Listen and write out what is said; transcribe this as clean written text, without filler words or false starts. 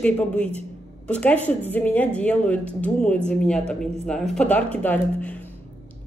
побыть. Пускай все за меня делают, думают за меня, там, я не знаю, подарки дарят.